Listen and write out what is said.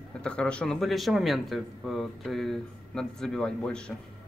Это хорошо. Но были еще моменты, надо забивать больше.